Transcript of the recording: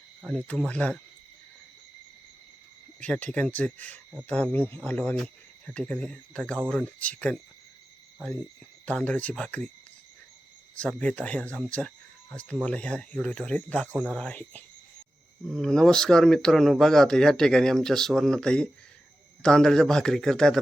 आणि तुम्हाला ह्या ठिकाणचे आता आम्ही आलो आणि ह्या ठिकाणी आता गावरान चिकन आणि तांदळाची भाकरीचा बेत आहे आज आमचा. आज तुम्हाला ह्या व्हिडिओद्वारे दाखवणार आहे. नमस्कार मित्रांनो, बघा आता ह्या ठिकाणी आमच्या सुवर्णताई तांदळाच्या भाकरी करतायत.